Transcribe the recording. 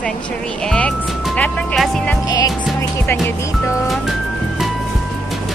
Century eggs. Lahat ng klase ng eggs makikita nyo dito.